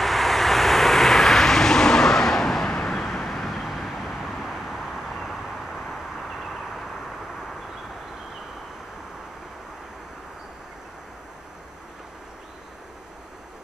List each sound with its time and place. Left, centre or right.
0.0 s vehicle: centre